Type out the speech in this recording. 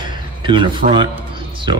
Two in the front. So